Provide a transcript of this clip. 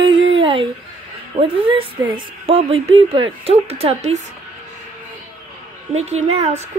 What is this? Bobby Beaver, Tuppies, Mickey Mouse.